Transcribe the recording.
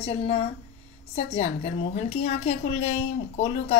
चलना। सच जानकर मोहन की आंखें खुल गईं। कोल्हू का।